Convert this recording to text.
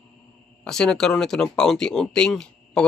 Kasi nagkaroon ito ng paunti-unting.